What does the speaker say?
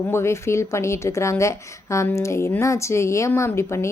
ரொம்பவே ஃபீல் பண்ணிகிட்டு இருக்கிறாங்க. என்னாச்சு, ஏம்மா இப்படி பண்ணி?